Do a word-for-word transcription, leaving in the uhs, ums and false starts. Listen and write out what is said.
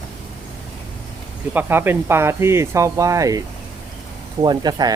คือปลาคาร์ฟเป็นปลาที่ชอบว่าย ทวนกระแส